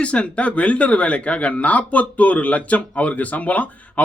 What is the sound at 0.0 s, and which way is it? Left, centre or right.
Speech, left.